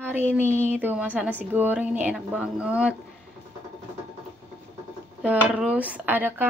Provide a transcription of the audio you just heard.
Hari ini tuh masak nasi goreng ini enak banget. Terus ada.